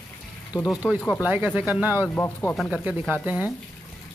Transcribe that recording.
तो दोस्तों इसको अप्लाई कैसे करना है और इस बॉक्स को ओपन करके दिखाते हैं।